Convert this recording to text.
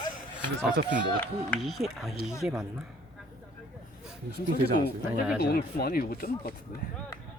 근데 잘 쳤으면 먹었다. 이게 맞나? 10분 되지 않았어요? 아니야, 아니야. 오늘 많이 못 잡는 것 같은데.